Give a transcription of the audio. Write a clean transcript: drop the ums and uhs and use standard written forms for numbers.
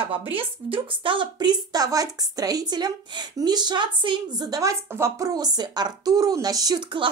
В обрез, вдруг стала приставать к строителям, мешаться им, задавать вопросы Артуру насчет